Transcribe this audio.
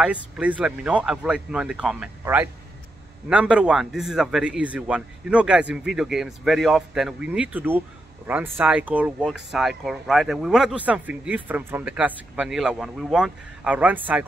Guys, please let me know. I would like to know in the comment, all right? Number one, this is a very easy one. You know, guys, in video games, very often we need to do run cycle, walk cycle, right? And we want to do something different from the classic vanilla one. We want a run cycle.